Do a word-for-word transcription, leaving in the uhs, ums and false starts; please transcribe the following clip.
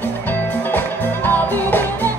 I'll be